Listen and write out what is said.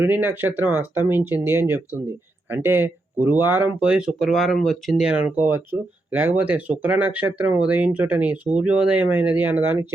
నక్షత్రం అస్తమించింది అని చెప్తుంది. అంటే గురువారం పోయి శుక్రవారం వచ్చింది అని అనుకోవచ్చు. లేకపోతే శుక్ర నక్షత్రం ఉదయించుటని సూర్యోదయమైనది అన్నదానికి.